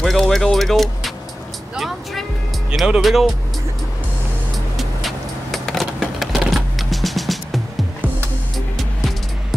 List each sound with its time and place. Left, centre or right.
0.0 s vehicle: centre
1.8 s music: centre
2.7 s speech: centre
4.7 s vehicle: centre